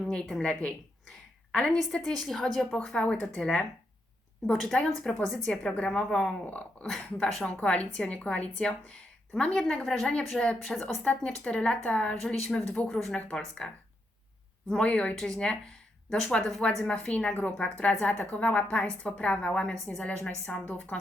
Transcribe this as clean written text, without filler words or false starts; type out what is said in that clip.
Mniej, tym lepiej. Ale niestety, jeśli chodzi o pochwały, to tyle, bo czytając propozycję programową waszą koalicjo, nie koalicjo, to mam jednak wrażenie, że przez ostatnie 4 lata żyliśmy w dwóch różnych Polskach. W mojej ojczyźnie doszła do władzy mafijna grupa, która zaatakowała państwo prawa, łamiąc niezależność sądów,